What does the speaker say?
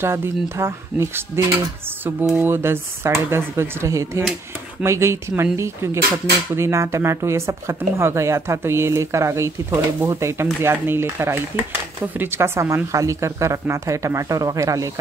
दूसरा दिन था, नेक्स्ट डे सुबह 10 साढ़े 10 बज रहे थे। मैं गई थी मंडी क्योंकि ख़त्म पुदीना टमाटो ये सब ख़त्म हो गया था, तो ये लेकर आ गई थी। थोड़े बहुत आइटम्स याद नहीं लेकर आई थी, तो फ्रिज का सामान खाली कर कर रखना था, टमाटर वगैरह लेकर।